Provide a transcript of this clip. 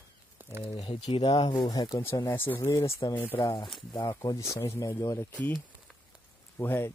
Retirar, vou recondicionar essas leiras também para dar condições melhor aqui. Vou